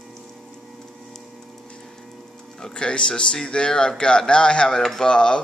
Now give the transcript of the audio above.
Okay, so see there, I've got, now I have it above.